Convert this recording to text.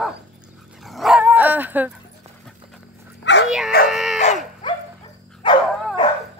Yeah.